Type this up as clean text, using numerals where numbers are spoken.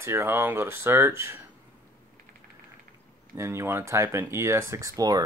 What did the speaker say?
To your home, go to search, and you want to type in ESExplorer.